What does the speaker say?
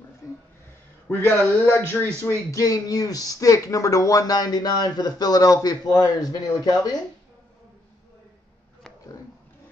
We've got a luxury suite game used stick number to 199 for the Philadelphia Flyers, Vinny Lecavalier. Okay.